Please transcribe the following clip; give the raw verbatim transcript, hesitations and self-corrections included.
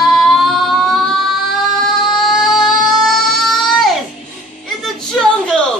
In the jungle!